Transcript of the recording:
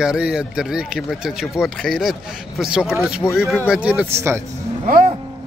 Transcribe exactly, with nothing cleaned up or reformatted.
الدري كما تشوفوا الخيرات في السوق الأسبوعي بمدينة سطات.